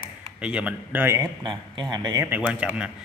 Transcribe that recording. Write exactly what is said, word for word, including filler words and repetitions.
Bây giờ mình đê ép nè, cái hàm đê ép này quan trọng nè.